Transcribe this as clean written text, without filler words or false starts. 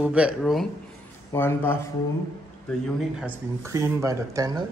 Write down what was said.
Two bedroom, one bathroom. The unit has been cleaned by the tenant.